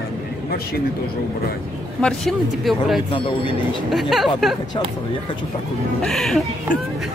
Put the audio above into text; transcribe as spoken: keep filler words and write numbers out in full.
Морщины тоже убрать. Морщины тебе убрать? Грудь надо увеличить. Мне впадло качаться, я хочу так увеличить.